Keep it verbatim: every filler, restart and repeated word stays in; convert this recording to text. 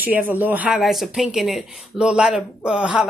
She has a little highlights of pink in it, a little lighter uh, highlights.